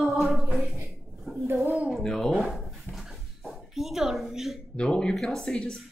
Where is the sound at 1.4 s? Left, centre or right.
Right.